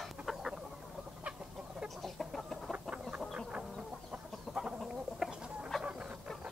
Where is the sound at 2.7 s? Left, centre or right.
Right.